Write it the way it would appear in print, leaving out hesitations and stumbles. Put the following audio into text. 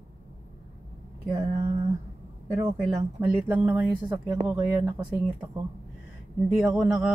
Kaya, pero okay lang. Maliit lang naman yung sasakyan ko kaya nakasingit ako. Hindi ako naka